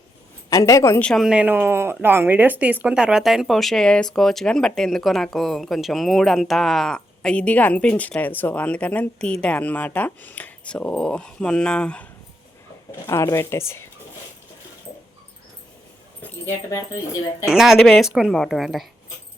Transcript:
అంటే కొంచెం నేను లాంగ్ వీడియోస్ తీసుకున్న తర్వాత అయినా పోస్ట్ చేసుకోవచ్చు కానీ, బట్ ఎందుకో నాకు కొంచెం మూడ్ అంతా ఇదిగా అనిపించలేదు. సో అందుకని నేను తీలే అనమాట. సో మొన్న ఆడబెట్టేసి ఇది ఎట్ట పెడతావు? ఇది పెట్ట. అది వేసుకొని పోవటం అండి.